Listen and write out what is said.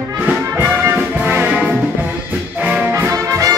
(no speech)